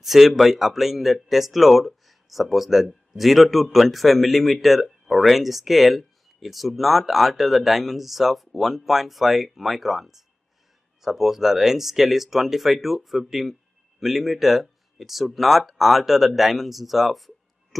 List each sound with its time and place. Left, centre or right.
0.0 s speech: centre